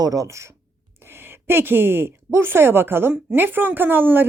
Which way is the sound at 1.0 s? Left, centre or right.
Right.